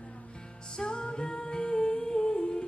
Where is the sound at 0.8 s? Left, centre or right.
Left.